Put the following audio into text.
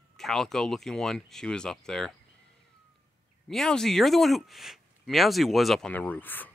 Calico looking one. She was up there. Meowzie, you're the one who... Meowzie was up on the roof.